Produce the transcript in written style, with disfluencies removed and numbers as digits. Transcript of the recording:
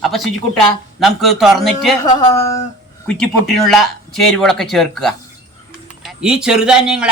അപ്പൊ സുജിക്കുട്ട, നമുക്ക് തുറന്നിട്ട് കുറ്റിപ്പുട്ടിനുള്ള ചേരുവകളൊക്കെ ചേർക്കുക. ഈ ചെറുധാന്യങ്ങൾ.